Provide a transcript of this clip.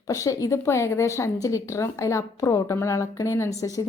പക്ഷേ ഇതിപ്പോൾ ഏകദേശം 5 ലിറ്ററും അതിലപ്പുറം നമ്മൾ അളക്കണതിനനുസരിച്ച്.